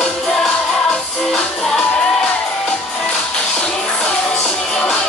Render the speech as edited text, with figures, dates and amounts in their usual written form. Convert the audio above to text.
The house tonight. Shake it, shake it.